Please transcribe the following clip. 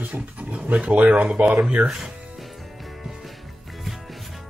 Just make a layer on the bottom here.